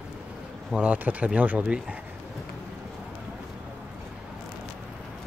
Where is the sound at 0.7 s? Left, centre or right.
Right.